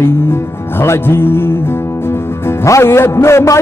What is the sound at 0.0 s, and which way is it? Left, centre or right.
Music, left.